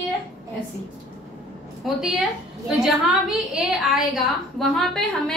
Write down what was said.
है, ऐसी होती है। तो जहां भी ए आएगा वहां पे हमें।